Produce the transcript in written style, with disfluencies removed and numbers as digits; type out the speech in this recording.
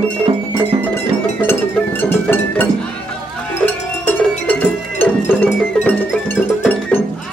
(no speech)